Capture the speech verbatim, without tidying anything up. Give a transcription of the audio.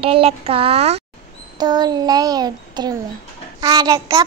கடலைக்காய் தோல்லாம் எடுத்துருங்க. அரைக்கப்.